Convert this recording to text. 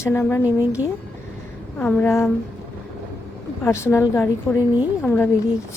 আমরা নেমে গিয়ে আমরা পার্সোনাল গাড়ি করে নিয়েই আমরা বেরিয়ে গেছি।